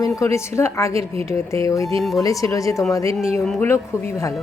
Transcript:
করেছিল আগের ভিডিওতে, ওই দিন বলেছিল যে তোমাদের নিয়মগুলো খুবই ভালো।